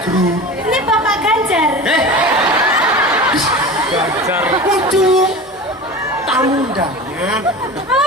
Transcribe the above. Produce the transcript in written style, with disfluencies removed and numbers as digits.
Ini Bapak Ganjar. Ganjar. Waduh. Tamu undangan. Oh.